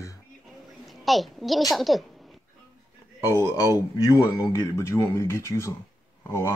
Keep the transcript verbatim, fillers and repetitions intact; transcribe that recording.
Hey, get me something too. Oh, oh, you wasn't gonna get it, but you want me to get you some. Oh,